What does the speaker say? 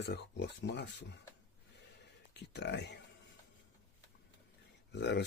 Пластмасу. Китай. Зараз.